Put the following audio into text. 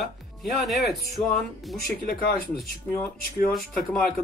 Yani evet, şu an bu şekilde karşımıza çıkıyor. Takım arkadaşı.